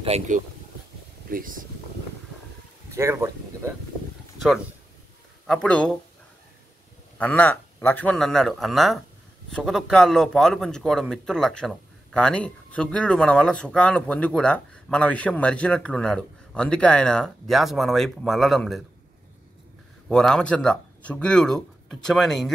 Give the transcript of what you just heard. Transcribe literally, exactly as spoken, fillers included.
Thank you. Please. చీకటి పడుతుంది కదా చూడండి. అప్పుడు అన్న లక్ష్మణ్ అన్నాడు, అన్నా సుఖదుఖాల్లో పాలు పంచుకోవడం మిత్రుల లక్షణం. కానీ సుగ్రీవుడు మన వల్ల సుఖాలను పొంది కూడా మన విషయం మరిచినట్లున్నాడు. అందుకే ఆయన ధ్యాస మన వైపు మళ్ళడం లేదు. ఓ రామచంద్ర, సుగ్రీవుడు తుచ్చమైన ఇంద్రియ.